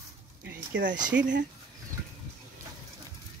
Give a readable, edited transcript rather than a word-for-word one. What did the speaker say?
اهي كده هشيلها.